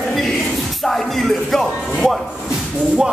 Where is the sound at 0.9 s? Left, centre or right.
Centre.